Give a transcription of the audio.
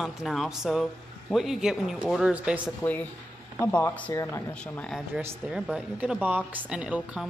Month now. So what you get when you order is basically a box here. I'm not going to show my address there, but you get a box and it'll come.